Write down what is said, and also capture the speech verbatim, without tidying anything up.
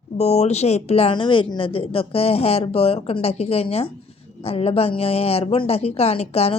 Ball ഷേപ്പിലാണ് വരുന്നത്. ഇതൊക്കെ ഹെയർ ബോ ഒക്കെ ഉണ്ടാക്കി കഴിഞ്ഞാൽ നല്ല ഭംഗിയായി. ഹെയർ ബോ ഉണ്ടാക്കി കാണിക്കാനൊന്നും.